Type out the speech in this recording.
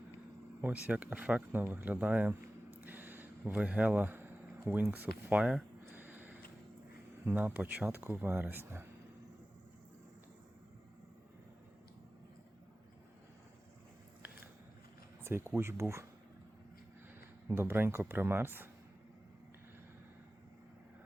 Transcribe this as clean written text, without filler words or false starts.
Ось як ефектно виглядає Вейгела Wings of Fire на початку вересня. Цей кущ був добренько примерз.